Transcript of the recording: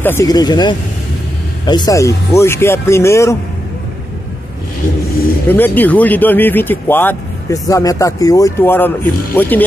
Essa igreja, né? É isso aí. Hoje que é 1º de julho de 2024, precisamente aqui 8 horas, 8:30.